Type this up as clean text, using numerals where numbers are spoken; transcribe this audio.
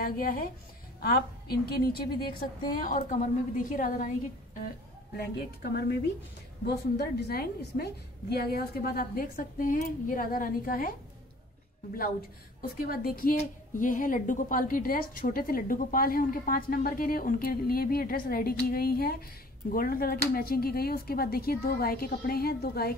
गया है। आप इनके नीचे भी देख सकते हैं और कमर में भी देखिए, राधा रानी की लहंगे की कमर में भी बहुत सुंदर डिजाइन इसमें दिया गया है। उसके बाद आप देख सकते हैं ये राधा रानी का है ब्लाउज। उसके बाद देखिए ये है लड्डू गोपाल की ड्रेस। छोटे से लड्डू गोपाल हैं उनके 5 नंबर के लिए, उनके लिए भी ये ड्रेस रेडी की गई है, गोल्डन कलर की मैचिंग की गई है। उसके बाद देखिए दो गाय के कपड़े हैं, दो गाय।